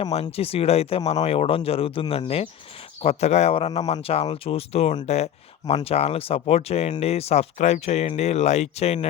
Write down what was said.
మంచి సీడ్ అయితే మనం ఇవ్వడం జరుగుతుందండి. కొత్తగా ఎవరన్నా మన ఛానల్ చూస్తూ ఉంటే మన ఛానల్కి సపోర్ట్ చేయండి, సబ్స్క్రైబ్ చేయండి, లైక్ చేయండి.